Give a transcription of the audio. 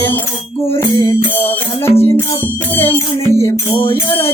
ముగ్గురితో గలచినప్పుడే మునిగిపోయర.